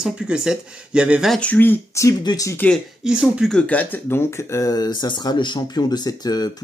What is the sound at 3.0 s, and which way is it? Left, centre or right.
Speech, centre.